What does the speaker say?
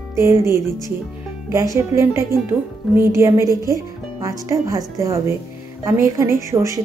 তেল দিয়ে দিচ্ছি। গ্যাসের ফ্লেমটা কিন্তু মিডিয়ামে রেখে মাছটা ভাজতে হবে। আমি এখানে সর্ষে।